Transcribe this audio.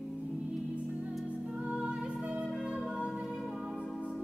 Jesus Christ in your loving arms.